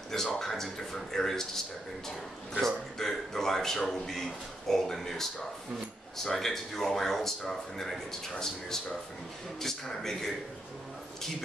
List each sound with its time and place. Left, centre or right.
0.1 s speech: centre
2.6 s speech: centre